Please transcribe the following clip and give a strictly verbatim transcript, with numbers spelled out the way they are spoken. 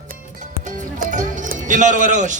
ಇನ್ನೋರ್ವರು.